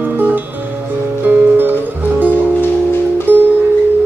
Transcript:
(no speech)